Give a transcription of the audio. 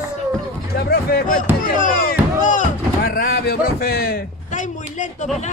Ya, profe, cuente 10.000. Más rápido, profe. Estáis muy lento, pelado.